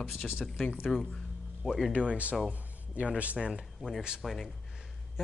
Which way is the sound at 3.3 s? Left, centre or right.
Centre.